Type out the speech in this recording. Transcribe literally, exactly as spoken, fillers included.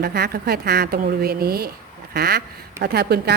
นะคะ ค่อยๆทาตรงบริเวณนี้นะคะพอทาปืนกาว